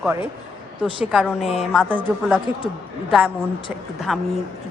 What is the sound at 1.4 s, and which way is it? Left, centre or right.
Speech, centre.